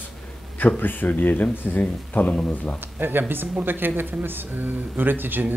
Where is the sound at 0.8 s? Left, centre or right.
Left.